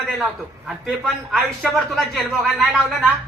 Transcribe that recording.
लावतो आणि ते पण आयुष्यभर तुला जेल बघायला नाही लावलं ना.